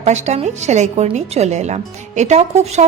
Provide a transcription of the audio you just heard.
পাশটা আমি সেলাই করে নিয়ে চলে এলাম। এটাও খুব সহজ।